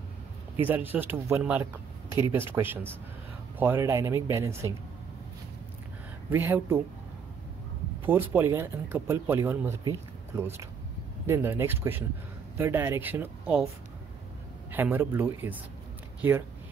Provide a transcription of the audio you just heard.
These are just 1 mark theory based questions. For dynamic balancing, we have to force polygon and couple polygon must be closed. Then the next question, the direction of hammer blow is. Here.